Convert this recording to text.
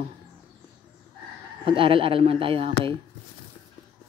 Pag-aral-aral muna tayo, okay?